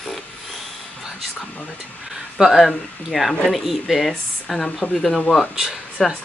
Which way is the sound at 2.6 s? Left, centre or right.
Centre.